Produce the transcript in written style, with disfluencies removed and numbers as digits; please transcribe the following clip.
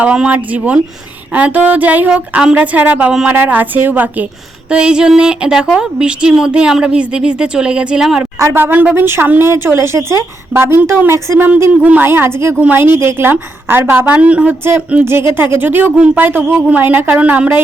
বাবা মার জীবন। তো যাই হোক, আমরা ছাড়া বাবা মার আর আছেও বাকে। তো এই জন্যে দেখো বৃষ্টির মধ্যেই আমরা ভিজতে ভিজতে চলে গেছিলাম। আর বাবান বাবিন সামনে চলে এসেছে। বাবিন তো ম্যাক্সিমাম দিন ঘুমায়, আজকে ঘুমায়নি দেখলাম। আর বাবান হচ্ছে জেগে থাকে, যদিও ঘুম পায় তবুও ঘুমায় না, কারণ আমরা।